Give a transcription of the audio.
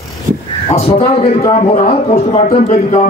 अस्पताल का काम हो रहा है, पोस्टमार्टम का काम।